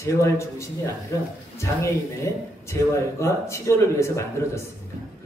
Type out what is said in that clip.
재활 중심이 아니라 장애인의 재활과 치료를 위해서 만들어졌습니다.